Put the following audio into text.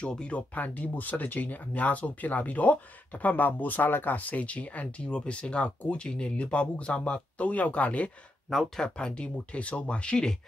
ကျော်ပြီးတော့ဖန်တီးမှု17ကြိမ်နဲ့အများဆုံးဖြစ်လာပြီးတော့တစ်ဖက်မှာမိုဆာလာက10ကြိမ်၊အန်ဒီရောဘင်ဆင်က9ကြိမ်နဲ့လီဗာပူးကစားသမား3ယောက်ကလည်းနောက်ထပ်ဖန်တီးမှုထိပ်ဆုံးမှာရှိတယ်။